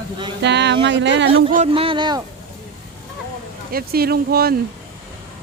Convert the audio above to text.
จ้ามาอีกแล้วนะลุงพลมาแล้ว FC ลุงพล